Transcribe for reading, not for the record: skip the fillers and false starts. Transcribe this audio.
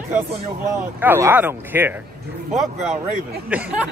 Cuss on your vlog. Oh, I don't care. Fuck Valravn.